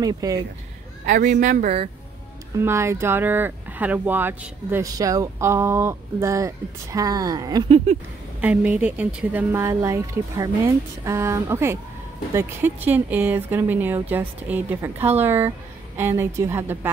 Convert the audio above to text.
Pig. I remember my daughter had to watch the show all the time. I made it into the MyLife department. Okay, the kitchen is going to be new, just a different color, and they do have the